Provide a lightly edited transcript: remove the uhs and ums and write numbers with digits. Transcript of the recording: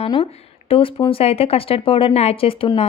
2 spoons అయితే custard పౌడర్ని add చేస్తున్నాను.